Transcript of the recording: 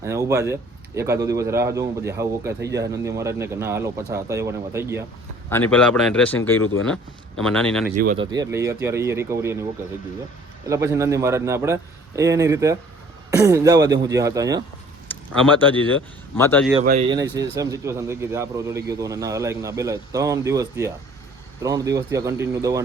અહીંયા ઊભા છે. એકાદો દિવસ રાહ જોઉં, પછી હાવ ઓકે થઈ જાય નંદી મહારાજને કે ના હાલો, પાછા હતા એવા એવા થઈ ગયા. આની પહેલાં આપણે ડ્રેસિંગ કર્યું હતું એને, એમાં નાની નાની જીવત હતી, એટલે એ અત્યારે એ રિકવરી એની ઓકે થઈ ગઈ છે. એટલે પછી નંદી મહારાજને આપણે એની રીતે જવા દે. હું જ્યાં હતા અહીંયા આ માતાજી છે. માતાજીએ ભાઈ એની સેમ સિચ્યુએશન થઈ ગઈ હતી, આફરો ચડી ગયો હતો અને ના હલાય ના બેલાય. 3 દિવસ થયા, 3 દિવસ થયા કન્ટિન્યુ દવા.